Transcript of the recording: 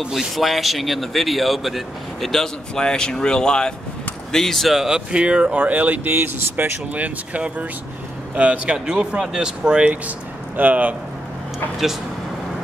Flashing in the video, but it doesn't flash in real life. These up here are LEDs and special lens covers. It's got dual front disc brakes. Just